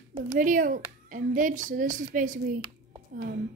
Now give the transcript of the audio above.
The video ended, so this is basically.